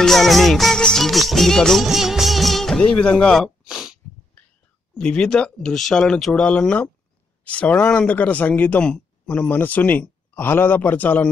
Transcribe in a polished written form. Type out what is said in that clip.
చేయాలని అనిపిస్తుంది కదూ. అదేవిధంగా వివిధ దృశ్యాలను చూడాలన్నా, శ్రవణానందకర సంగీతం మన మనస్సుని ఆహ్లాదపరచాలన్నా.